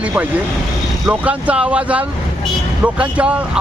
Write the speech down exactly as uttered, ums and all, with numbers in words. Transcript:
पाहिजे. लोकांचा आवाज हा लोकांच्या.